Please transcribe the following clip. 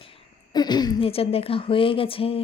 Nature দেখা হয়ে গেছে।